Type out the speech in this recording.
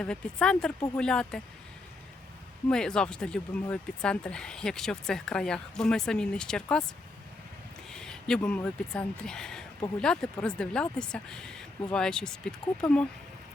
В Епіцентр погуляти. Ми завжди любимо Епіцентр, якщо в цих краях, бо ми самі не з Черкас. Любимо в Епіцентрі погуляти, пороздивлятися, буває, щось підкупимо.